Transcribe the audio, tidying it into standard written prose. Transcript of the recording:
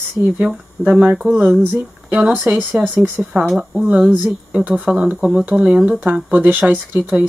Flexível da marca Ulanzi. Eu não sei se é assim que se fala, Ulanzi, eu tô falando como eu tô lendo, tá? Vou deixar escrito aí.